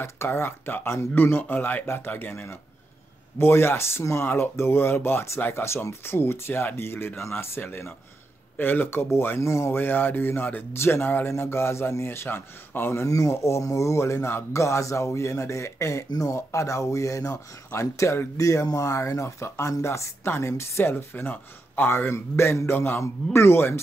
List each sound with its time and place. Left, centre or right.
0.0 s speech: left
9.4 s speech: left
9.7 s speech: left
13.0 s speech: left
17.7 s speech: left
18.4 s speech: left